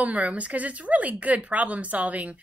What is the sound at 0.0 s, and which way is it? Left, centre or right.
Speech, right.